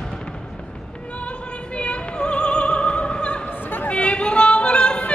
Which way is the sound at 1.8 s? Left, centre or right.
Left.